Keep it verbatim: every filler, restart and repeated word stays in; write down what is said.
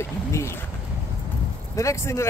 You need. The next thing that